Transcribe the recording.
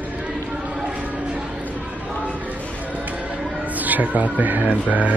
Let's check out the handbag.